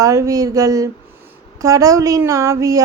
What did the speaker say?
வாழ்வீர்கள். கடவுளின் ஆவியால்.